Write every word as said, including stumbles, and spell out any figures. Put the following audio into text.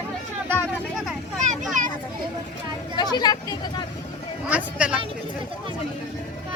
कशी लागते? मस्त लागते.